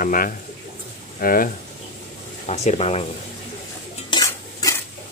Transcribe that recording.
Sama pasir Malang.